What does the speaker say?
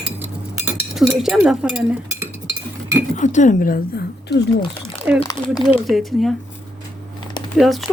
Tuz ekleyeceğim daha fazla anne. Atarım biraz daha. Tuzlu olsun. Evet, tuzu güzel o zeytinyağı. Biraz çok.